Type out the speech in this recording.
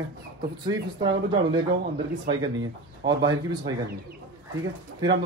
तो सिर्फ इस तरह का तो झाड़ू लेके आओ, अंदर की सफाई करनी है और बाहर की भी सफाई करनी है, ठीक है। फिर हम।